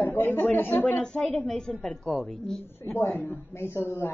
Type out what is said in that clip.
En Buenos Aires me dicen Percovich. Bueno, me hizo dudar.